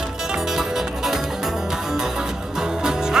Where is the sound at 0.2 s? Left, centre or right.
Centre.